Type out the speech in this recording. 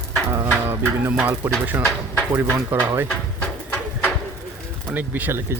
বিভিন্ন মাল পরিবহন করা হয়। অনেক বিশাল একটি।